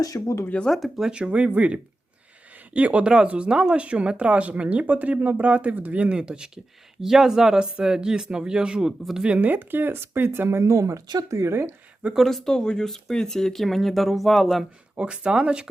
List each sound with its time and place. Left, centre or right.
0.7 s speech: centre
1.0 s speech: centre
9.5 s speech: right
12.1 s speech: centre
14.9 s speech: right